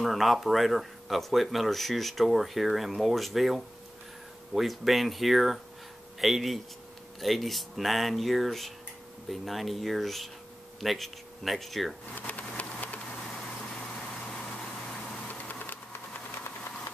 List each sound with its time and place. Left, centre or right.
0.0 s speech: centre
12.2 s a sound: left
13.7 s vehicle: centre
15.2 s vehicle: left
15.6 s engine: left